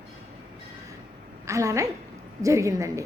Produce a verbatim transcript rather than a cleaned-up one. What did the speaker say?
అలానే జరిగిందండి.